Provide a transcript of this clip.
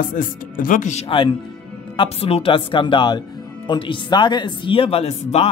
Das ist wirklich ein absoluter Skandal. Und ich sage es hier, weil es war.